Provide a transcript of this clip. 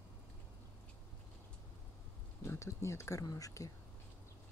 Но тут нет кормушки.